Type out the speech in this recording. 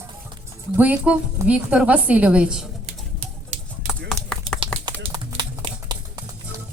Биков Віктор Васильович.